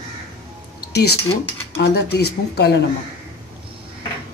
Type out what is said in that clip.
Teaspoon, आधा teaspoon काला नमक।